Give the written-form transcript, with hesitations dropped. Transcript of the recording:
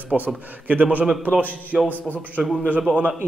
Sposób, kiedy możemy prosić ją w sposób szczególny, żeby ona